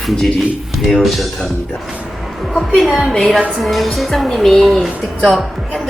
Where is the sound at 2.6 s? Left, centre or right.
Centre.